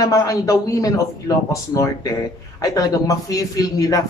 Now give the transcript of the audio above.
Ang the women of Ilocos Norte ay talagang mafe-feel nila.